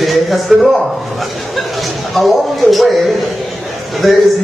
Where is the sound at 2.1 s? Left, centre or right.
Centre.